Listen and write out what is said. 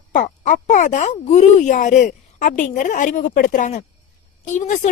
அப்பா தான் குரு யாரு அப்படிங்கறத அறிமுகப்படுத்துறாங்க. இவங்க.